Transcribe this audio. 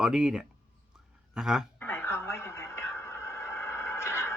อดี้เนี่ย นะคะ หมายความว่าอย่างนั้นค่ะ